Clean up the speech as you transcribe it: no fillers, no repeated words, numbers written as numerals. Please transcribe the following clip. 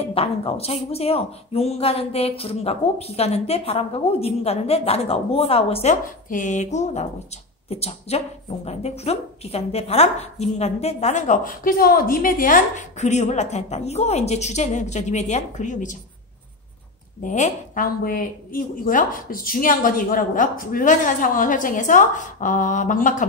나는 가오. 자, 이거 보세요. 용 가는데 구름 가고, 비 가는데 바람 가고, 님 가는데 나는 가오. 뭐 나오고 있어요? 대구 나오고 있죠. 됐죠? 그죠? 용 가는데 구름, 비 가는데 바람, 님 가는데 나는 가오. 그래서 님에 대한 그리움을 나타냈다. 이거 이제 주제는, 그죠? 님에 대한 그리움이죠. 네, 다음 뭐에 이거요. 그래서 중요한 건 이거라고요. 불가능한 상황을 설정해서 막막함.